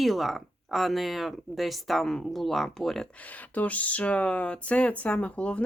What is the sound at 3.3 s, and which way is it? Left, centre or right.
Speech, left.